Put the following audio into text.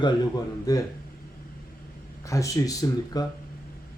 가려고 하는데 갈 수 있습니까?